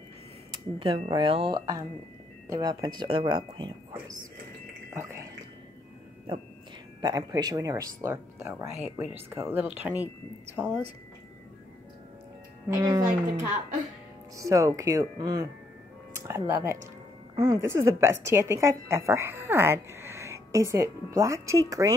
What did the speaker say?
The royal princess or the royal queen, of course. Okay. Nope. But I'm pretty sure we never slurp though, right? We just go little tiny swallows. I just like the cup. So cute. I love it. This is the best tea I think I've ever had. Is it black tea, green?